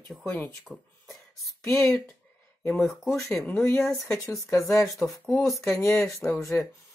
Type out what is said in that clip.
Потихонечку спеют, и мы их кушаем. Но я хочу сказать, что вкус, конечно, уже.